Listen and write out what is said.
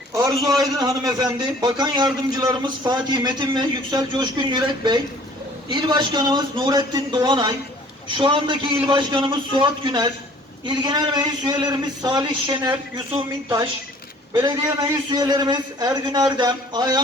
Arzu Aydın hanımefendi, Bakan Yardımcılarımız Fatih Metin ve Yüksel Coşkun Yürek Bey, İl Başkanımız Nurettin Doğanay, şu andaki İl Başkanımız Suat Güner, İl Genel Meclis Üyelerimiz Salih Şener, Yusuf Mintaş, Belediye Meclis Üyelerimiz Ergün Erdem, Ayhan